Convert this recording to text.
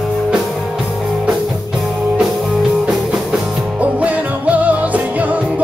When I was a young